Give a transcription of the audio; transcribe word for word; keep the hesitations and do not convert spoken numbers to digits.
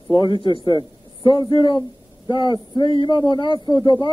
Složit ćeš se. S obzirom da sve imamo naslov do.